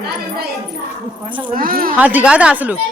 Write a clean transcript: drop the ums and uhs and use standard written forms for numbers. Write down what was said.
అది కాదు అసలు.